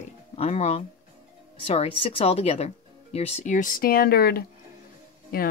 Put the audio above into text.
I'm wrong. Sorry, 6 altogether. Your standard, you know,